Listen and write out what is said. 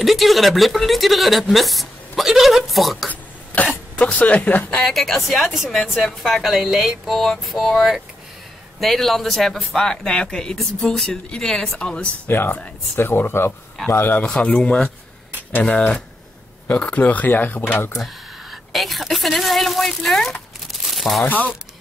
Niet iedereen heeft lippen, niet iedereen heeft mes, maar iedereen heeft vork. Toch, Serena? Nou ja, kijk, Aziatische mensen hebben vaak alleen lepel en vork. Nederlanders hebben vaak... Nee, oké, het is bullshit. Iedereen heeft alles. Ja, altijd. Tegenwoordig wel. Ja. Maar we gaan loomen. En welke kleur ga jij gebruiken? Ik vind dit een hele mooie kleur. Paars. Oh.